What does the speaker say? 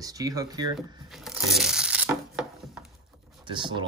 This G-hook here to this little